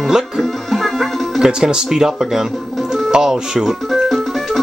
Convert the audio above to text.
Lick! Okay, it's gonna speed up again. Oh, shoot.